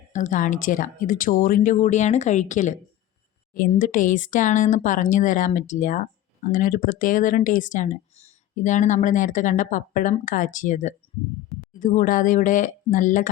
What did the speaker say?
അത് കാണിച്ചു തരാം. ഇത് ചോറിന്റെ കൂടെയാണ് കഴിക്കൽ. എന്ത് ടേസ്റ്റാണെന്ന് പറഞ്ഞു തരാൻ പറ്റില്ല, അങ്ങനെ ഒരു പ്രത്യേകതരം ടേസ്റ്റാണ്. ഇതാണ് നമ്മൾ നേരത്തെ കണ്ട പപ്പടം കാച്ചിയത്. ഇതുകൂടാതെ ഇവിടെ നല്ല.